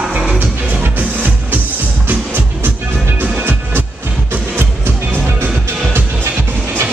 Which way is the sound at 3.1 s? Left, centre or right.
Right.